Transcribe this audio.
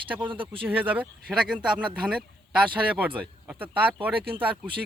পর্যন্ত কুশি হয়ে যাবে, সেটা কিন্তু আপনার ধানের টারসারিয়া পর্যায়, অর্থাৎ তারপরে কিন্তু আর কুশি।